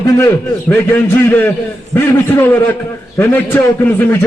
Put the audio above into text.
Kadını ve genciyle bir bütün olarak emekçi halkımızı mücadele.